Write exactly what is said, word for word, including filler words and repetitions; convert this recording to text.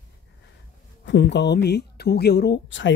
훈과 음이 두 개로 사용.